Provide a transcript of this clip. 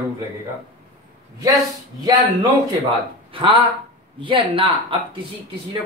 जरूर लगेगा। यस या नो के बाद, हाँ या ना। अब किसी ने।